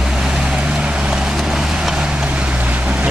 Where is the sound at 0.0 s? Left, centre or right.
Centre.